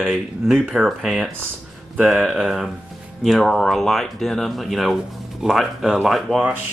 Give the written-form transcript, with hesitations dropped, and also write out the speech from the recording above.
A new pair of pants that you know, are a light denim, you know, light wash.